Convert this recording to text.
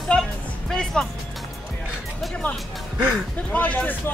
Up, face mom. Look at mom. Good posture.